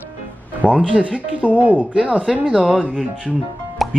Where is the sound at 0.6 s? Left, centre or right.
Left.